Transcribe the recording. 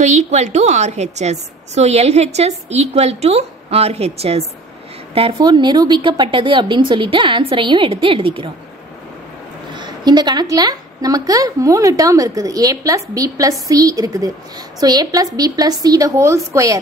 So equal to RHS. So LHS equal to RHS. Therefore நிரூபிக்கப்பட்டது அப்படின்னு சொல்லிட்டு ஆன்சரையும் எடுத்து எழுதிக்கிறோம். இந்த கணக்கில் நமக்கு மூணு டேர்ம் இருக்குது. A plus B plus C இருக்குது. So A plus B plus C the whole square.